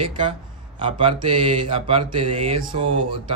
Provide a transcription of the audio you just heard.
Aparte de eso,